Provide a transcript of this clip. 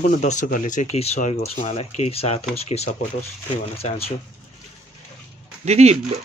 सम्पूर्ण दर्शकहरूले चाहिँ केही सहयोग होस् उहाँलाई, केही साथ होस्, केही सपोर्ट होस्, त्यही भन्न चाहन्छु। दिदी।